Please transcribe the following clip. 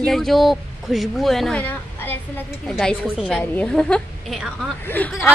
जो खुशबू है ना, और ऐसा लग रहा है कि गाइस को सुंघा रही है।